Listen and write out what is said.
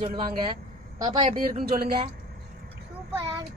சொல்லுவாங்க. பாப்பா எப்படி இருக்குன்னு சொல்லுங்க. சூப்பரா.